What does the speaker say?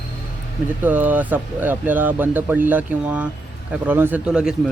म्हणजे तो आपल्याला बंद पडलेला किंवा काय प्रॉब्लेम असेल तो लगेच मिळतो.